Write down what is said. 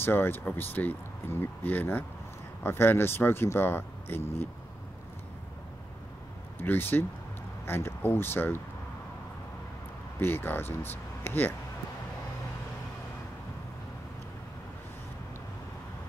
Side, obviously, in Vienna. I found a smoking bar in Lucin and also beer gardens here.